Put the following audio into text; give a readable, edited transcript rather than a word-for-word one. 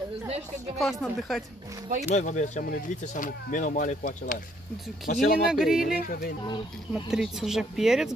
Классно отдыхать. Noi vabbè, siamo in edilizia, siamo meno male qua ce l'hai. Зукини на гриле. Смотрите, уже перец.